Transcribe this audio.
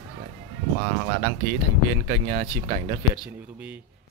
Hoặc là đăng ký thành viên kênh Chim Cảnh Đất Việt trên YouTube.